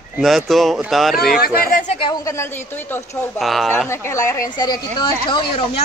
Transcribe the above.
No, estaba rico. Acuérdense que es un canal de YouTube y todo es show, va. O sea, no es que la agarren en serio, aquí todo es show y bromeando.